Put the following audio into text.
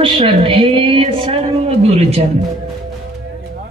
श्रद्धेय सर्व गुरुजन।